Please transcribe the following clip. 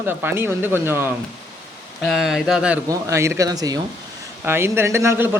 அந்த பனி வந்து கொஞ்சம் இதாக தான் இருக்கும், இருக்க தான் செய்யும். இந்த 2 நாட்கள்.